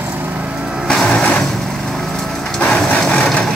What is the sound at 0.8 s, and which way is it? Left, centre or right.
Music, centre.